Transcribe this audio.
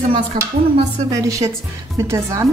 Diese Mascarpone-Masse werde ich jetzt mit der Sahne